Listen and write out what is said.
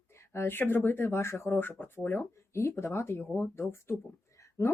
Щоб зробити ваше хороше портфоліо і подавати його до вступу. Ну,